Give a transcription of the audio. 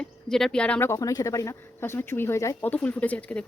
যেটার পেয়ারা আমরা কখনোই খেতে পারি না, সবসময় চুরি হয়ে যায়। কত ফুল ফুটেছে আজকে দেখুন।